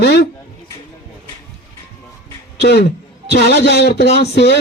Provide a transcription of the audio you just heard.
చూడండి, చాలా జాగ్రత్తగా సేఫ్.